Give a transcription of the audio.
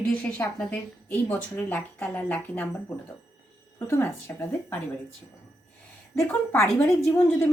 Video শেষে আপনাদের এই বছরের lucky colour, lucky number বলে দেবো। প্রথমে আসছে আপনাদের পারিবারিক জীবন। দেখুন, পারিবারিক জীবন যদি